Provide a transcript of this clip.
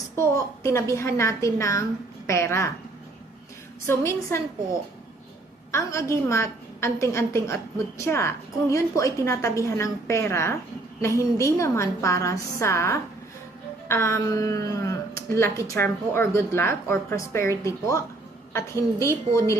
Po, tinabihan natin ng pera. So, minsan po, ang agimat, anting-anting at mutya, kung yun po ay tinatabihan ng pera na hindi naman para sa lucky charm po or good luck or prosperity po, at hindi po nila